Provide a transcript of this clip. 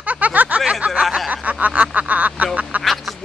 The flair that I have. You know, I can just.